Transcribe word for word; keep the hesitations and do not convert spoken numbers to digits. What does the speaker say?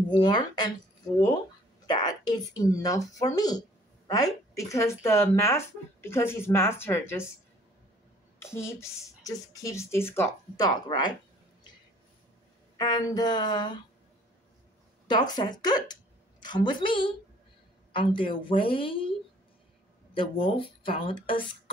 Warm and full, that is enough for me, right? Because the mas because his master just keeps just keeps this dog, right? And the dog said, "Good, come with me." On their way, the wolf found a